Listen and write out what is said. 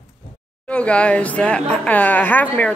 So guys, that half marathon.